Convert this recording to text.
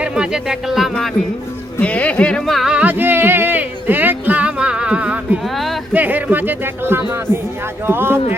মাঝে দেখলাম আমি, দেহের মাঝে দেখলাম আমি, দেহের মাঝে দেখলাম আমি আজব।